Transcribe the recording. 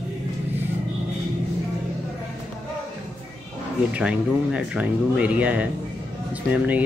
ये drawing room है, drawing room area है। इसमें हमने ये।